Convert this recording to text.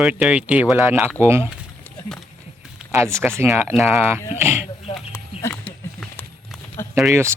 30, wala na akong ads kasi nga na na-reuse.